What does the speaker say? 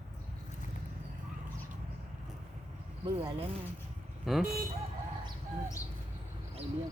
เบื่อแล้วไง หืม ไอ้เรื่อง